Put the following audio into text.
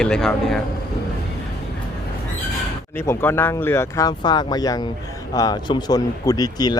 เลยครับนี่ฮะ วันนี้ผมก็นั่งเรือข้ามฟากมายัง ชุมชนกุฎีจีน.